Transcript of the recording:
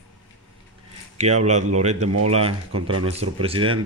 Que habla Loret de Mola contra nuestro presidente.